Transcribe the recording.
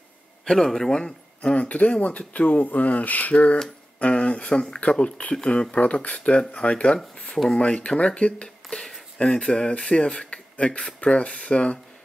Hello everyone, today I wanted to share some couple products that I got for my camera kit, and it's a CFexpress.